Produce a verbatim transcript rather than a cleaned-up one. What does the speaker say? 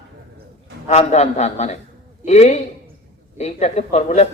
ধান ধান ধান, মানে এই এইটাকে ফর্মুলা।